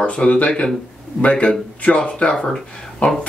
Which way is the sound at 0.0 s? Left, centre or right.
Left.